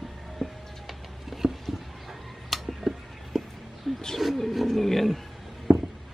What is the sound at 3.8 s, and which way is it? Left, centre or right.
Bird, centre.